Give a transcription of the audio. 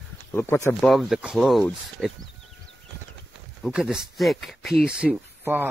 Look what's above the clothes. Look at this thick pea soup fog.